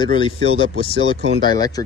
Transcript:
Literally filled up with silicone dielectric.